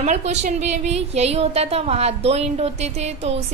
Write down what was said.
Normal question में भी यही होता था, वहाँ दो एंड होते थे, तो उसी।